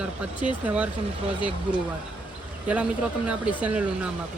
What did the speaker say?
2025 ને વાર છે મિત્રો આજે એક ગુરુવાર. પહેલાં મિત્રો તમને આપણી ચેનલનું નામ આપું.